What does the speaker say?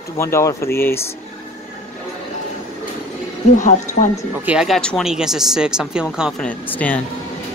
$1 for the ace. You have 20. Okay, I got 20 against a 6. I'm feeling confident. Stand.